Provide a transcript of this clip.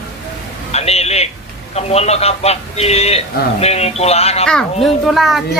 อันนี้เลขคำนวณแล้วครับวันที่ 1 ตุลาครับ อ้าว1 ตุลาเตรี